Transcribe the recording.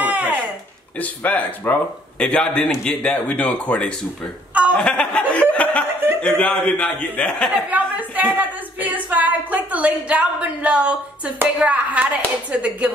Pressure. It's facts, bro. If y'all didn't get that, we're doing Cordae Super. Oh. If y'all did not get that. If y'all been staring at this PS5, click the link down below to figure out how to enter the giveaway.